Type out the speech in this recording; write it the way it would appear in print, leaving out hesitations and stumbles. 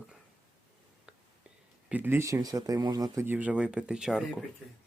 Підлічимося, та й можна тоді вже випити чарку. Випити.